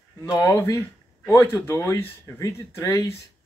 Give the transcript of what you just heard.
982 23.